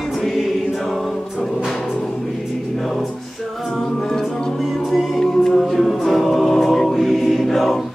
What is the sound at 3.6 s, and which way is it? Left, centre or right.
Music, centre.